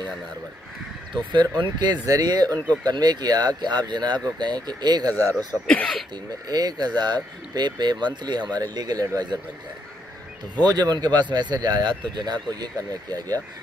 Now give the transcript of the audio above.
नारवल। तो फिर उनके ज़रिए उनको कन्वे किया कि आप जिन्ना को कहें कि 1000, उस वक्त 1903 में 1000 पे मंथली हमारे लीगल एडवाइज़र बन जाए। तो वो जब उनके पास मैसेज आया तो जिन्ना को ये कन्वे किया गया।